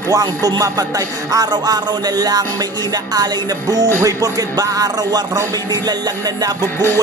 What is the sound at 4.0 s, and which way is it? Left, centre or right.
Music, right.